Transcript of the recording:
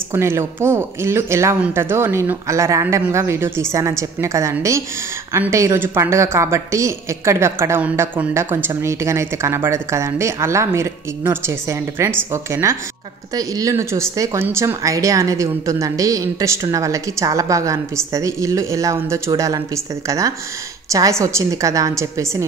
చేసుకునే లోపు ఇల్లు ఎలా ఉంటుందో నేను అలా ర్యాండమ్గా వీడియో తీశానని చెప్పిన కదండి. అంటే ఈరోజు పండుగ కాబట్టి ఎక్కడివక్కడ ఉండకుండా కొంచెం నీట్గానైతే కనబడదు కదండి. అలా మీరు ఇగ్నోర్ చేసేయండి ఫ్రెండ్స్, ఓకేనా. కాకపోతే ఇల్లును చూస్తే కొంచెం ఐడియా అనేది ఉంటుందండి. ఇంట్రెస్ట్ ఉన్న వాళ్ళకి చాలా బాగా అనిపిస్తుంది, ఇల్లు ఎలా ఉందో చూడాలనిపిస్తుంది కదా. చాయిస్ వచ్చింది కదా అని చెప్పేసి.